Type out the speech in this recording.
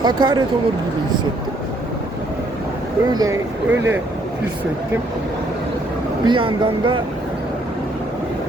Hakaret olur gibi hissettim. Öyle hissettim. Bir yandan da.